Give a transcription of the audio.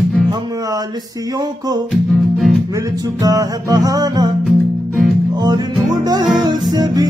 हम आलसियों को मिल चुका है बहाना, और नूडल से भी।